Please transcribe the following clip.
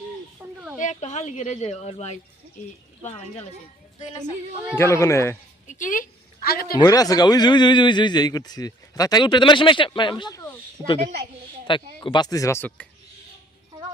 একটা হালি গেড়ে যে ওর ভাই এই পাহাড় গেল। গেল কোনে? কি? মরে আছে গা। ওই যে ওই যে ওই যে ওই যে ওই যে এই করতেছি। থাক থাক, উপরে দে, মারিস মারিস না, উপরে দে। থাক, বাঁচতেছি, বাঁচুক।